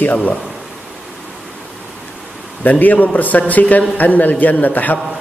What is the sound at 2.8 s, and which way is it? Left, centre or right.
Speech, left.